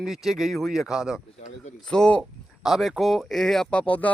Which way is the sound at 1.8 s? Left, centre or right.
Centre.